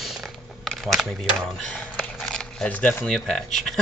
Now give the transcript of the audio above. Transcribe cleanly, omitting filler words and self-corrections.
Watch me be wrong. That is definitely a patch.